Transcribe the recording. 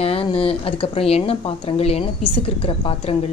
Can, அதுக்கப்புறம் எண்ணெய் பாத்திரங்கள், எண்ணெய் பிசுக்கு இருக்கிற பாத்திரங்கள்.